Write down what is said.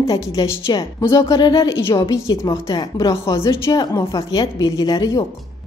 Ta'kidlashicha, muzokaralar ijobiy ketmoqda, biroq hozircha muvaffaqiyat belgilari yo'q.